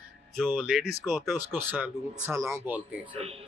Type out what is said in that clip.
जो लेडीज़ का होता है उसको सालों बोलते हैं।